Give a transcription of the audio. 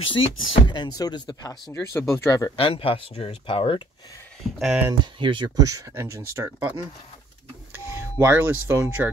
Seats, and so does the passenger, so both driver and passenger is powered. And here's your push engine start button. Wireless phone charge.